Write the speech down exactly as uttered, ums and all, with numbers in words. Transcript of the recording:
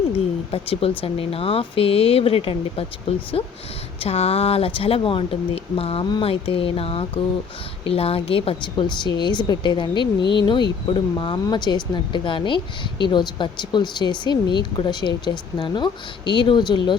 ఇది పచ్చి పులుసు అండి, నా ఫేవరెట్ అండి పచ్చి పులుసు. చాలా చాలా బాగుంటుంది. మా అమ్మ అయితే నాకు ఇలాగే పచ్చి పులుసు చేసి పెట్టేదండి. నేను ఇప్పుడు మా అమ్మ చేసినట్టుగానే ఈరోజు పచ్చి పులుసు చేసి మీకు కూడా షేర్ చేస్తున్నాను. ఈ రోజుల్లో.